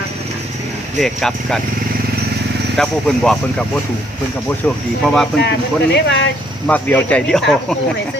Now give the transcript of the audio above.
เลขกลับกัน แต่ผู้เพิ่นบอกเพิ่นก็บ่ถูกเพิ่นก็บ่โชคดี เพราะว่าเพิ่นเป็นคน ก็เลยว่า มักเดียวใจเดียว สามคู่ให้ซื้